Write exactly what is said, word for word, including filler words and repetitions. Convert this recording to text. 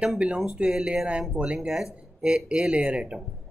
Atom belongs to A layer I am calling as a, A layer atom.